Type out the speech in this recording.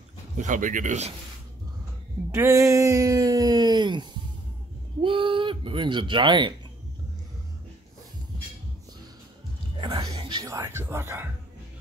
Look how big it is. Dang! What? The thing's a giant. And I think she likes it. Look at her.